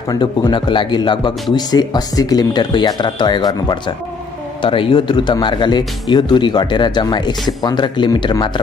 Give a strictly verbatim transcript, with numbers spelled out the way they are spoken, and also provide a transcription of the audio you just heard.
काठमाडौँ पुग्नको लागि लगभग दुई सय अस्सी किलोमिटरको यात्रा तय गर्नुपर्छ, तर यो द्रुत मार्गले यो दूरी घटेर जम्मा एक सय पन्ध्र किलोमिटर मात्र।